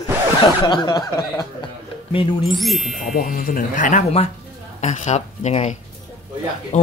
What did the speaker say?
เมนูนี้พี่ผมขอบอกนำเสนอถ่ายหน้าผมมา อ่ะครับยังไง